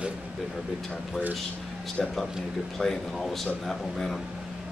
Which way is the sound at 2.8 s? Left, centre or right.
Centre.